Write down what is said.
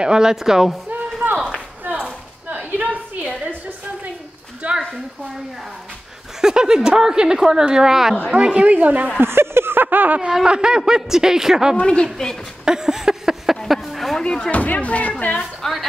Well, let's go. No, no, no, no, no. You don't see it. It's just something dark in the corner of your eye. Something dark in the corner of your eye. All right, can we go now? I'm with Jacob. I want to get bit. I want to get turned Vampire bats aren't